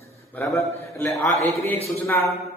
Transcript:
બરાબર? એટલે આ એકની એક સૂચના.